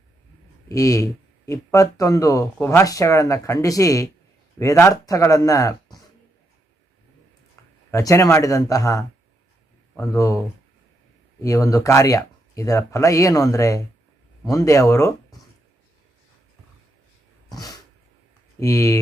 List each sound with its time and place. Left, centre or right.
0.7 s speech: centre
7.9 s speech: centre
11.3 s speech: centre
17.5 s cat: centre
18.6 s speech: centre